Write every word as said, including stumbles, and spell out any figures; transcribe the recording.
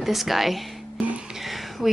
This guy. We